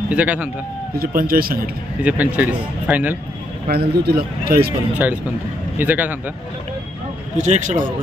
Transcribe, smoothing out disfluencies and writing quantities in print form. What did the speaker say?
हिचं काय सांगता? तिचे 45 सांगितले. तिचे 45. फायनल? फायनल देऊ तिला 40पर्यंत. 40पर्यंत. हिचं काय सांगता? तिचे 61,000 रुपये.